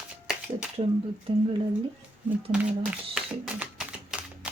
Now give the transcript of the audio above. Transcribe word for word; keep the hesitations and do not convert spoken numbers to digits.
September ತಿಂಗಳಲ್ಲಿ ಮಿಥುನ ರಾಶಿ.